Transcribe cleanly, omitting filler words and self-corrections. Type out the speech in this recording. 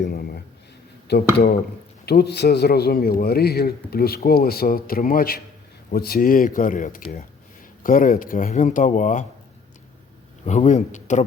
Тобто тут все зрозуміло. Рігель плюс колесо, тримач оцієї каретки. Каретка гвинтова, гвинт.